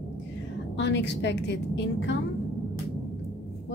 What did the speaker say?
Unexpected income.